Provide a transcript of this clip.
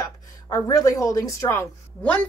Are really holding strong. One